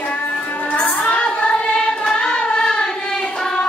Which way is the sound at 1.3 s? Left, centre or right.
Left.